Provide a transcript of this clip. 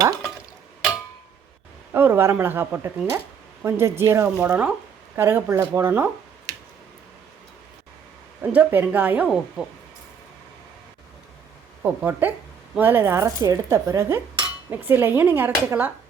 ஒரு வரமிளகா போட்டுக்கோங்க. கொஞ்சம் ஜீரகம் போடணும், கருவேப்பிலை போடணும், கொஞ்சம் பெருங்காயம், உப்பு போட்டு முதல்ல இதை அரைச்சி எடுத்த பிறகு மிக்சிலையும் நீங்கள் அரைச்சிக்கலாம்.